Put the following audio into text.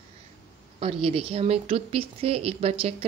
और ये देखिए, हमें टूथपिक से एक बार चेक।